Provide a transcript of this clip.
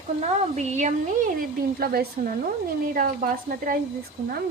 బియ్యంని దీంట్లో వేస్తున్నాను. నేను ఇక్కడ బాస్మతి రైస్ తీసుకున్నాను.